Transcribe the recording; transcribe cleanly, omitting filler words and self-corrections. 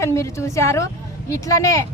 మీరు చూశారు. ఇట్లనే.